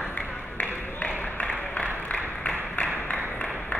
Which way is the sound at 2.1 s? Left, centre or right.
Left.